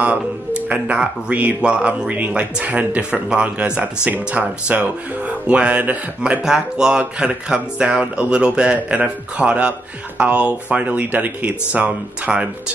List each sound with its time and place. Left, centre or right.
0.0 s speech: centre